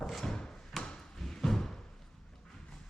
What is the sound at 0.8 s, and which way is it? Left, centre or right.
Thump, centre.